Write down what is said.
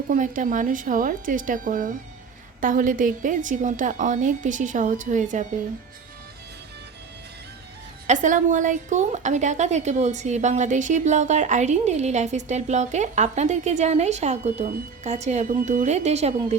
এরকম একটা মানুষ হওয়ার চেষ্টা করো, তাহলে দেখবে জীবনটা অনেক বেশি সহজ হয়ে যাবে। আসসালামু আলাইকুম, আমি ঢাকা থেকে বলছি, Bangladeshi blogger Irin daily lifestyle ব্লগে আপনাদেরকে জানাই স্বাগতম। কাছে এবং দূরে, দেশ এবং দেশ।